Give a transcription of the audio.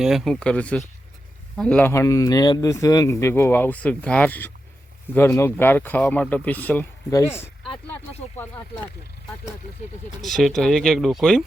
એ શું કરે છે? લહણ નેદ છે ને ભેગો વાવશે ઘાર, ઘરનો ગાર ખાવા માટે સ્પેશિયલ ગાઈસ. આટલા આટલા સોંપવાનું, આટલા આટલા આટલા આટલા શેટે શેટે. શેઠ એક એક ડોકો એમ.